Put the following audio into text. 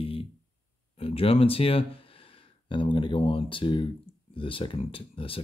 Germans here, and then we're going to go on to the second